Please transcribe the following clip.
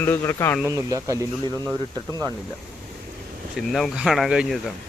ഇവിടെ കാണുന്നൊന്നുമില്ല, കല്ലിന്റെ ഉള്ളിലൊന്നും അവർ ഇട്ടിട്ടും കാണില്ല. പക്ഷെ ഇന്ന് നമുക്ക് കാണാൻ കഴിഞ്ഞതാണ്.